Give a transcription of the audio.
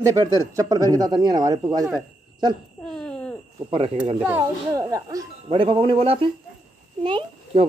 गंदे पैर तेरे चप्पल पहन के आता नहीं है हमारे ऊपर आ जाता है। चल ऊपर रखेगा गंदे पैर। बड़े पापा को नहीं बोला आपने? नहीं। क्यों?